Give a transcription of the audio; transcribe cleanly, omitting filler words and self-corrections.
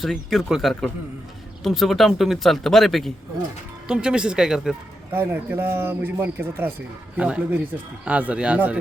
दुसरी किरकोळ कारकोळ. तुमचं पण टामटुमीत चालतं बऱ्यापैकी. तुमचे मिसेस काय करतात? काय नाही, त्याला म्हणजे मणक्याचा त्रास आहे, ती आपल्या घरीच असते. आजारी आजारी.